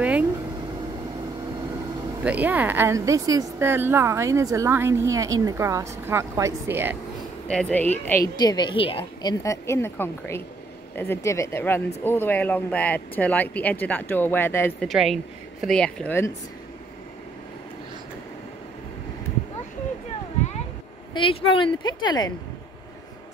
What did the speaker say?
But yeah, and this is the line. There's a line here in the grass. I can't quite see it. There's a divot here in the concrete. There's a divot that runs all the way along there to like the edge of that door where there's the drain for the effluents. What's he doing? He's rolling the pit, Dylan.